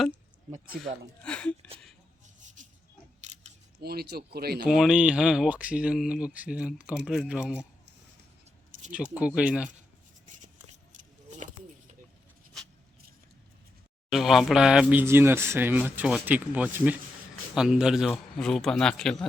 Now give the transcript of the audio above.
મચ્છી પાલન. પોણી ચોખ્ખું રહીને. પોણી, હા, oxygen oxygen complete રહો, ચોખ્ખું કઈ ના. જો આપણા બીજી નર્સરીમાં ચોથી કે પાંચમી અંદર જો રોપા નાખેલા.